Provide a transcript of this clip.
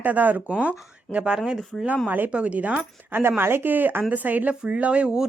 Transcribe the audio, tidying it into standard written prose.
தான் இருக்கும். இங்கே பாருங்கள், இது ஃபுல்லாக மலைப்பகுதி தான். அந்த மலைக்கு அந்த சைடில் ஃபுல்லாகவே ஊர்.